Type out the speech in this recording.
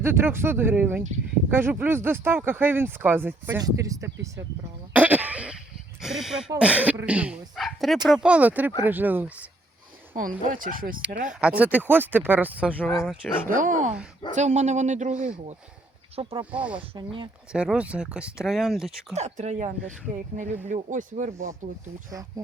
До 300 гривень. Кажу, плюс доставка, хай він сказиться. По 450 брала. Три пропало, три прижилось. Три пропало, три прижилось. Он, бачиш, ось. А це ти хости порозсаджувала чи що? Да. Це в мене вони другий год. Що пропало, що ні. Це роза якась, трояндочка. Та трояндочки, я їх не люблю. Ось верба плетуча.